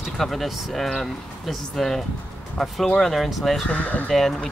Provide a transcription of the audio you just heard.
To cover this, this is our floor and our insulation, and then we